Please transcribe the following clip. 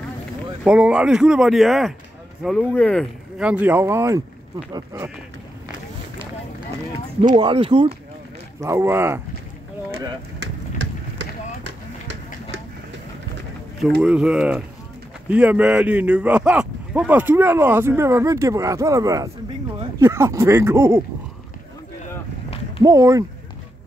Ballon, alles Gute bei dir, hä? Ja, logisch. Ransi, hau rein. Noah, alles gut? Sauber. So ist es. Hier, Merlin. Was machst du denn noch? Hast du mir was mitgebracht, oder was? Bingo, hä? Ja, Bingo. Moin.